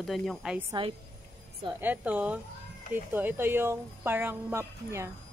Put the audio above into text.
Doon yung eyesight. So, eto, dito, ito yung parang map niya.